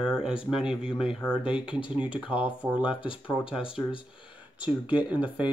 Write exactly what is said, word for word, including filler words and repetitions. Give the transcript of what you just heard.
As many of you may heard, they continue to call for leftist protesters to get in the face.